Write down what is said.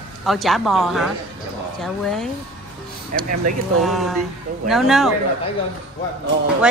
Ồ, chả bò hả? Chả Quế. Em lấy cái tô luôn đi. No, no.